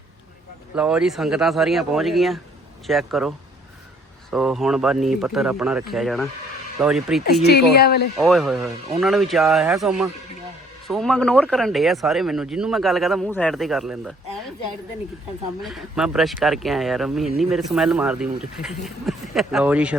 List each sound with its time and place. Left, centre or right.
0.8 s speech: centre
7.7 s speech: left
8.1 s speech: centre
15.6 s speech: centre